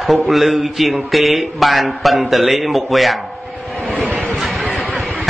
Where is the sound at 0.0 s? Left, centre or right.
Centre.